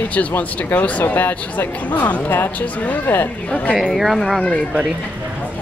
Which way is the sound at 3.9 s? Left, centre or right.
Centre.